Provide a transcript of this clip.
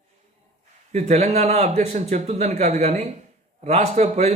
ఇది తెలంగాణ అబ్జెక్షన్ చెప్తుందని కాదు, కానీ రాష్ట్ర ప్రయోజనం.